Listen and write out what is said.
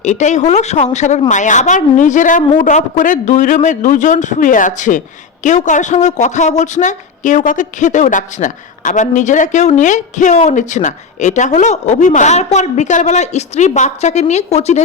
এটাই হলো সংসারের মায়া। আবার নিজেরা মুড অফ করে দুই রুমে দুজন শুয়ে আছে, কেউ কারোর সঙ্গে কথা বলছে না, কেউ কাউকে খেতেও ডাকছে না, আবার নিজেরা কেউ নিয়ে খেয়েও নিচ্ছে না। এটা হলো অভিমান। তারপর বিকালবেলা স্ত্রী বাচ্চাকে নিয়ে কোচিংয়ে।